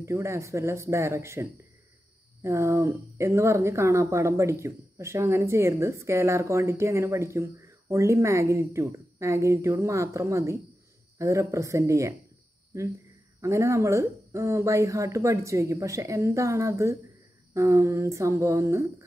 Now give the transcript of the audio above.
As well as direction എന്ന് പറഞ്ഞ് കാണാപ്പാഠം പഠിക്കും. പക്ഷെ അങ്ങനെ ചെയ്യരുത്. സ്കേലാർ ക്വാണ്ടിറ്റി എങ്ങനെ പഠിക്കും? Only magnitude, magnitude മാത്രം മതി അത് റെപ്രസെന്റ് ചെയ്യാൻ. അങ്ങനെ നമ്മൾ ബൈ ഹാർട്ട് പഠിച്ചു വയ്ക്കും. പക്ഷെ എന്താണത് സംഭവം എന്ന്